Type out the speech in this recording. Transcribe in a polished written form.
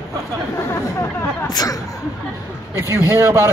If you hear about